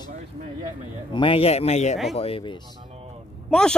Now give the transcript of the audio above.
Meyek, meyek. Meyek-meyek pokoke wis. Mosok.